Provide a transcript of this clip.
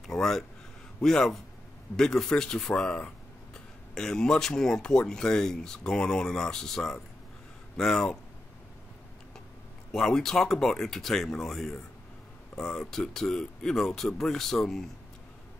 All right? We have bigger fish to fry and much more important things going on in our society. Now, while we talk about entertainment on here, to bring some